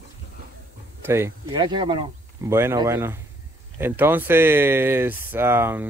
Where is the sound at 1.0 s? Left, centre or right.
Centre.